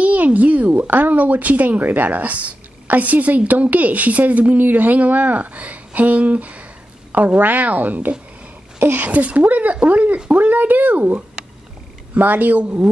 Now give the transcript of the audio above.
Me and you. I don't know what she's angry about us. I seriously don't get it. She says we need to hang around. Just what did I do? Mario.